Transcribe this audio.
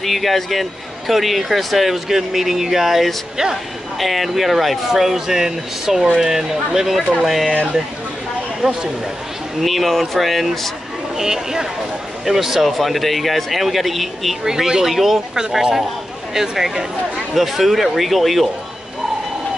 To you guys again, Cody and Krista, it was good meeting you guys. Yeah. And we got to ride Frozen, Soarin', Living with the Land. What else did we ride? Nemo and Friends. And, yeah. It was so fun today, you guys. And we got to eat Regal Eagle for the first time. It was very good. The food at Regal Eagle.